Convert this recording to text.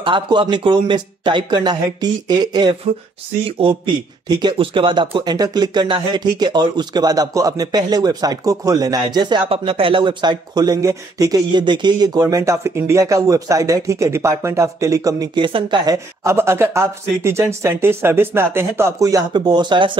आपको अपने क्रोम में टाइप करना है TAFCOP, ठीक है। उसके बाद आपको एंटर क्लिक करना है, ठीक है। और उसके बाद आपको अपने पहले वेबसाइट को खोल लेना है। जैसे आप अपना पहला वेबसाइट खोलेंगे, ठीक है, ये देखिए ये गवर्नमेंट ऑफ इंडिया का वेबसाइट है, ठीक है, department of telecommunication का है। अब अगर आप citizen centric service में आते हैं तो आपको यहाँ पे बहुत सारा